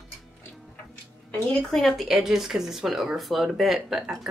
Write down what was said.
I need to clean up the edges because this one overflowed a bit, but I've